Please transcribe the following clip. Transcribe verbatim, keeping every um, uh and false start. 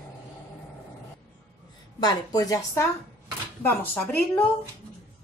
Vale, pues ya está. Vamos a abrirlo.